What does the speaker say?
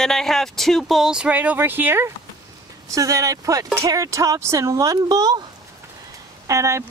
Then I have two bowls right over here. So then I put carrot tops in one bowl, and I